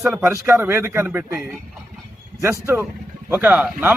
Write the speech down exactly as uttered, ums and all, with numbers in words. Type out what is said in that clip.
పరిష్కార వేదికని పెట్టి జస్ట్ ఒక నామ.